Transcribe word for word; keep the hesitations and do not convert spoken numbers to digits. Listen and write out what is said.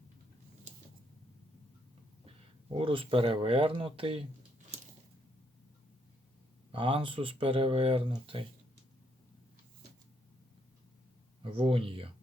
Урус перевернутий. Ансус перевернутий. Вуньо.